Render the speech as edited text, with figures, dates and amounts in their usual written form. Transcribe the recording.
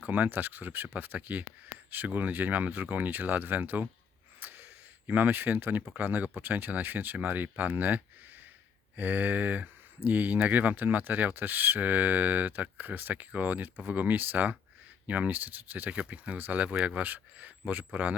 Komentarz, który przypadł w taki szczególny dzień. Mamy drugą niedzielę Adwentu i mamy święto Niepokalanego Poczęcia Najświętszej Maryi Panny. I nagrywam ten materiał też tak z takiego nietypowego miejsca. Nie mam niestety tutaj takiego pięknego zalewu jak wasz Boży Poranek.